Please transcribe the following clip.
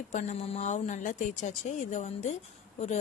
இப்போ நம்ம மாவு நல்லா தேய்ச்சாச்சு. இதை வந்து ஒரு